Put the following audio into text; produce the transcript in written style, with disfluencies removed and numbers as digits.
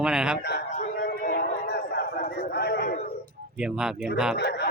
มาหน่อยครับ เรียมภาพเรียมภาพ